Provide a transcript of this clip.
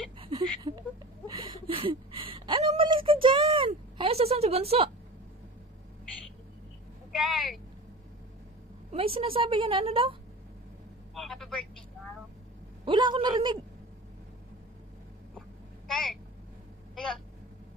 Ano, umalis ka dyan? Ay, saan si Bunso? Kurt! May sinasabi yan, ano daw? Happy birthday. Wala akong narinig. Kurt! Teka.